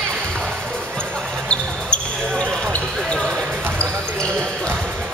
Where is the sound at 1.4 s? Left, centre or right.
Left.